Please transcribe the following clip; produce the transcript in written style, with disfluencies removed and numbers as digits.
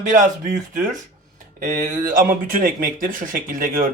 Biraz büyüktür. Ama bütün ekmektir şu şekilde gördüğünüz.